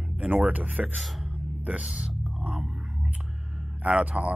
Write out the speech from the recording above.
In order to fix this out of tolerance.